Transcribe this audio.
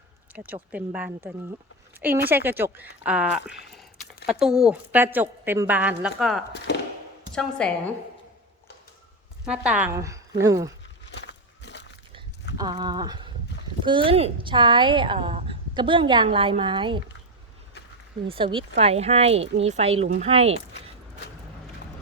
กระจกเต็มบานตัวนี้ เอ้ยไม่ใช่กระจก ประตูกระจกเต็มบานแล้วก็ ช่องแสง หน้าต่างหนึ่ง พื้นใช้ กระเบื้องยางลายไม้ มีสวิตช์ไฟให้ มีไฟหลุมให้